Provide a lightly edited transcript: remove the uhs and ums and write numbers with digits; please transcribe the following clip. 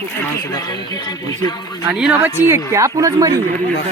आणि इनो बची एक की आपणच मरी.